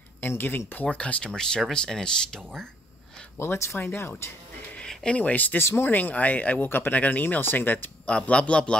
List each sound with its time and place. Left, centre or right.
0.2 s speech: left; by 2.7 s centre
3.3 s speech: left
4.7 s speech: centre
5.6 s speech: left
5.9 s speech: left
8.1 s speech: centre